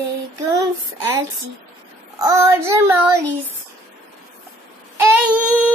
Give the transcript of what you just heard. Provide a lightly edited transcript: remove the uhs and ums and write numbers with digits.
Goons and see all the mollies.